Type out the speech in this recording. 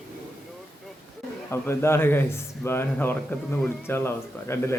അപ്പോൾ ഇതാണ് ഗൈസ് ബാനു ഉറക്കത്തുനിന്ന് വിളിച്ചാലുള്ള അവസ്ഥ കണ്ടില്ലേ?